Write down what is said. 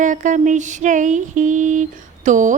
మిశ్రైః.